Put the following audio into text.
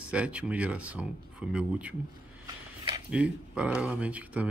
Sétima geração, foi meu último. E paralelamente aqui também.